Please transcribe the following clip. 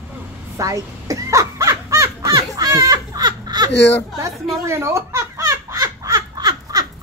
Psych. Yeah. That's my rental.